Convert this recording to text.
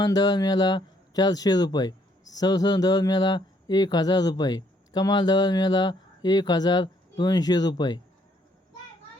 दर मिळाला 400 रुपये. सर्वसाधारण दर मिळाला 1000 रुपये. कमाल दर मिळाला 1200 रुपये.